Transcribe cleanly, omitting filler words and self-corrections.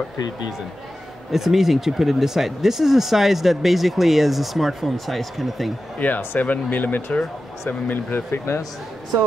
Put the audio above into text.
Pretty decent. It's amazing to put it in this size. This is a size that basically is a smartphone size kind of thing. Yeah, 7 millimeter thickness. So.